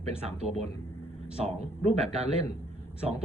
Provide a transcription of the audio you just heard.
เป็น 3 ตัวบน 2. รูปแบบการเล่น 2